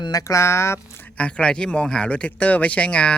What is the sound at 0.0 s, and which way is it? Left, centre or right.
Speech, left.